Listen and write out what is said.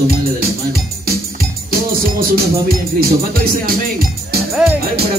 Tomarle de la mano. Todos somos una familia en Cristo. ¿Cuánto dicen amén? Amén. Por